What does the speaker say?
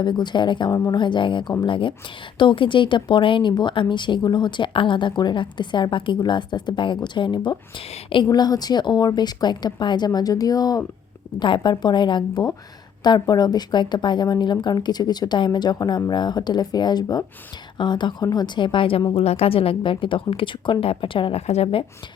গুছায় রাখি, আমার মনে হয় জায়গা কম লাগে। তো ওকে যেইটা পরায় নিব আমি সেগুলো হচ্ছে আলাদা করে রাখতেছি, আর বাকিগুলো আস্তে আস্তে ব্যাগে গুছায় নিব। এগুলো হচ্ছে ওর বেশ কয়েকটা পায়জামা, যদিও ডায়পার পরায় রাখবো, তারপরেও বেশ কয়েকটা পায়জামা নিলাম, কারণ কিছু কিছু টাইমে যখন আমরা হোটেলে ফিরে আসবো তখন হচ্ছে পায়জামাগুলো কাজে লাগবে আর কি, তখন কিছুক্ষণ ডায়পার ছাড়া রাখা যাবে।